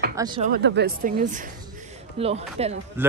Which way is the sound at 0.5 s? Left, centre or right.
Right.